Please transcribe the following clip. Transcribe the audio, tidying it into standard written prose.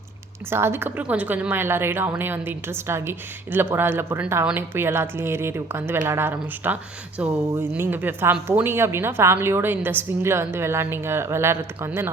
So அதுக்கப்புறம் கொஞ்சம் கொஞ்சமாக எல்லா ரைடும் அவனே வந்து இன்ட்ரெஸ்ட் ஆகி இதில் போகிறான் அதில் போகிறேன்ட்டு அவனே போய் எல்லாத்துலேயும் ஏறி ஏறி உட்காந்து விளாட ஆரம்பிச்சிட்டான். ஸோ நீங்கள் போனீங்க அப்படின்னா ஃபேமிலியோடு இந்த ஸ்விங்கில் வந்து விளாட்றதுக்கு வந்து.